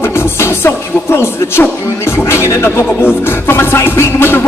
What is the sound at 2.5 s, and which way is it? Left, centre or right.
Speech, left.